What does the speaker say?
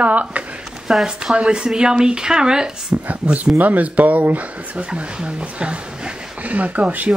Duck. First time with some yummy carrots. That was Mama's bowl. This was my mummy's bowl. Oh my gosh, you